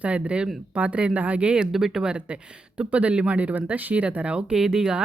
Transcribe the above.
ಇದ್ದರೆ ಪಾತ್ರೆಯಿಂದ ಹಾಗೆ ಎದ್ದು ಬಿಟ್ಟು ಬರುತ್ತೆ, ತುಪ್ಪದಲ್ಲಿ ಮಾಡಿರುವಂಥ ಶೀರ ಥರ. ಓಕೆ, ಇದೀಗ.